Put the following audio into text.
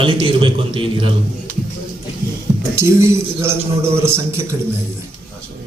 Quality ಇರಬೇಕು ಅಂತ ಏನಿರಲ್ಲ. ಟಿವಿಗಳನ್ನು ನೋಡುವವರ ಸಂಖ್ಯೆ ಕಡಿಮೆ ಆಗಿದೆ.